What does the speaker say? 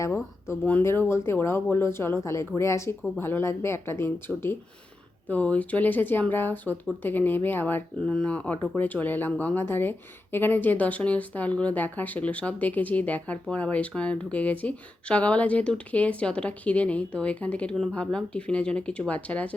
তো বোনদেরও বলতে ওরাও বললো চলো তাহলে ঘুরে আসি, খুব ভালো লাগবে, একটা দিন ছুটি। তো চলে এসেছি আমরা সোদপুর থেকে নেমে আবার অটো করে চলে এলাম গঙ্গাধারে। এখানে যে দর্শনীয় স্থানগুলো দেখার সেগুলো সব দেখেছি। দেখার পর আবার ইস্কনে ঢুকে গেছি। সকালবেলা যেহেতু খেয়ে এসেছি অতটা খিদে নেই, তো এখান থেকে একটু ভাবলাম টিফিনের জন্য কিছু বাচ্চারা আছে।